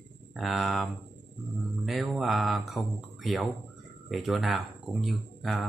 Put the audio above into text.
Nếu không hiểu về chỗ nào cũng như.